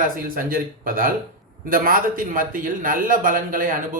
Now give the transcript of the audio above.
ராசியில் சஞ்சரிப்பதால் இந்த மாதத்தின் மத்தியில் நல்ல பலன்களை.